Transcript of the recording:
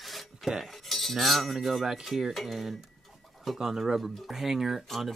Okay, now I'm gonna go back here and hook on the rubber hanger onto